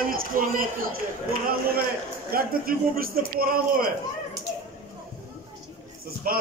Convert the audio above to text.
По-рано, бе! По-рано, бе! Как да ти го обясня по-рано, бе? С